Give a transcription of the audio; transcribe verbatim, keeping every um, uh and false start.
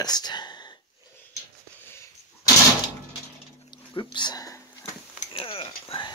Oops.